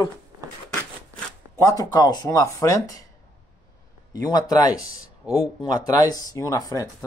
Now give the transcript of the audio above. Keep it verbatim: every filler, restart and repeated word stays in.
Quatro calços, um na frente e um atrás, ou um atrás e um na frente.